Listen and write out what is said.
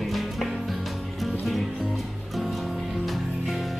Ke sini.